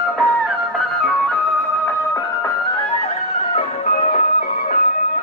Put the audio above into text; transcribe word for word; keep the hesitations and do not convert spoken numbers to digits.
(no speech)